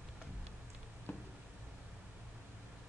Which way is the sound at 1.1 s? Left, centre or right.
Left.